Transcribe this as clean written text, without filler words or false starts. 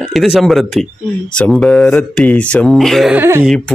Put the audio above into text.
இது செம்பருத்தி. செம்பருத்தி செம்பருத்தி.